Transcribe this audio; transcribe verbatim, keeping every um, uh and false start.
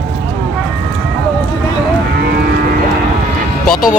কত?